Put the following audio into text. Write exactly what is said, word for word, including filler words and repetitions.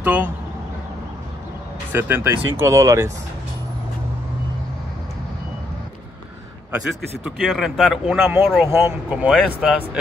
setenta y cinco dólares. Así es que si tú quieres rentar una motorhome como estas,